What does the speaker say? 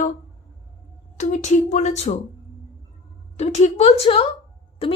তুমি ঠিক বলেছ, তুমি ঠিক বলছো। তুমি।